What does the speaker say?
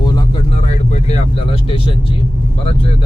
ओलाकडनं ride पडली आपल्याला स्टेशनची. बराच वेळ.